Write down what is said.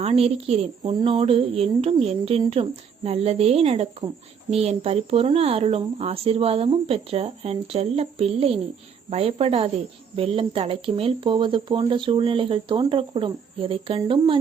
நான் இருக்கிறேன் உன்னோடு என்றும் என்றென்றும் நல்லதே நடக்கும். நீ என் பரிபூரண அருளும் ஆசீர்வாதமும் பெற்ற என் செல்ல பிள்ளை. நீ பயப்படாதே. வெள்ளம் தலைக்கு மேல் போவது போன்ற சூழ்நிலைகள் தோன்றக்கூடும். எதை கண்டும்.